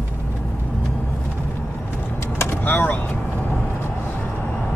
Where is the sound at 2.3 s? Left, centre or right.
Left.